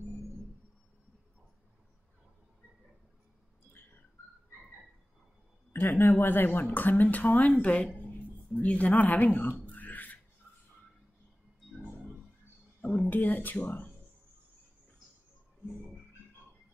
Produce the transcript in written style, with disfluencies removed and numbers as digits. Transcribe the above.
I don't know why they want Clementine, but they're not having her. I wouldn't do that to her.